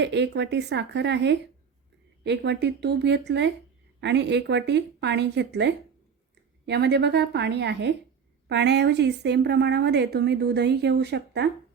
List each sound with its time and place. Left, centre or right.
0.0 s a woman's voice: right